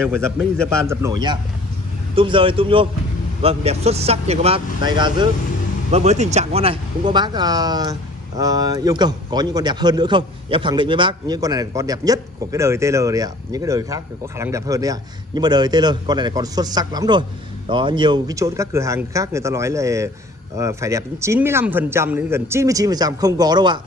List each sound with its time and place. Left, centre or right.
0.0 s a man's voice: centre
0.8 s speech: centre